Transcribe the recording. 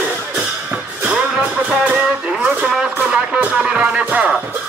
गोलरथ पछाडि हिन्दू समाजको लाखे टोली रहनेछ।